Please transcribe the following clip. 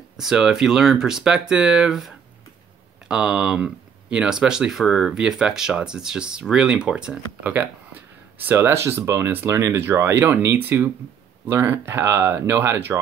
So if you learn perspective, you know, especially for VFX shots, it's just really important, okay? So that's just a bonus, learning to draw. You don't need to learn, know how to draw.